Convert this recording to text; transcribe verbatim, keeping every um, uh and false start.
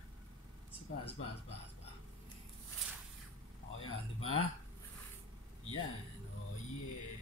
Isa pa, isa pa, isa pa, isa pa. O, yan, di ba? Yan. Oh, yeah.